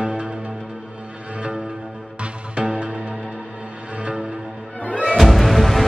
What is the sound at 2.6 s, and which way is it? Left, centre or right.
Music, right.